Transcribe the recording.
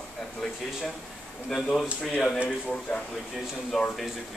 Application. And then those three Navisworks applications are basically